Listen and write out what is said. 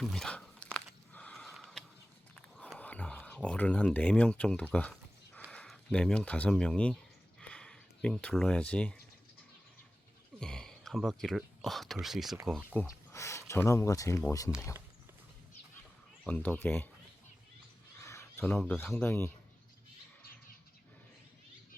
입니다. 하나, 어른 한 4명 정도가, 4명, 5명이 삥 둘러야지 한 바퀴를 돌 수 있을 것 같고, 저 나무가 제일 멋있네요. 언덕에 저 나무도 상당히.